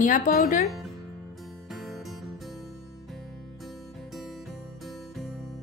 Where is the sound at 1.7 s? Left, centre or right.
Centre.